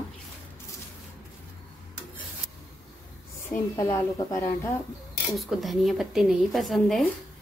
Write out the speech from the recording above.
Simple आलू का पराठा, उसको धनिया पत्ती नहीं पसंद है।